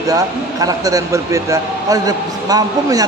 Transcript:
Karakter yang berbeda, kalau dia mampu.